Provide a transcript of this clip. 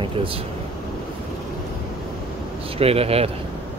Is straight ahead.